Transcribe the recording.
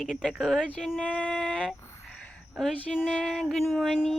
দিকে তাকাও। ও সোনা, ও সোনা, গুড মর্নিং।